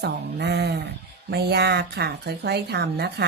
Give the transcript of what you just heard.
2 หน้า ไม่ยากค่ะ ค่อยๆทำนะคะ